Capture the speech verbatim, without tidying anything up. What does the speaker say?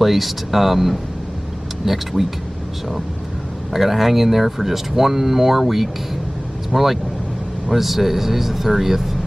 Placed um, next week. So I gotta hang in there for just one more week. It's more like, what is it? It is the thirtieth.